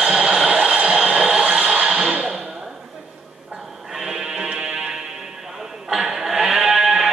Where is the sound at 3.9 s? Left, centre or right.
Centre.